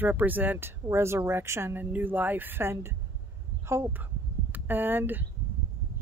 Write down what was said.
Represent resurrection and new life and hope. And